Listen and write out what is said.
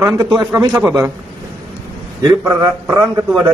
Peran ketua FKM siapa, Bang? Jadi peran ketua dari